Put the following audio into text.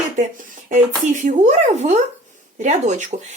Ці фігури в рядочку.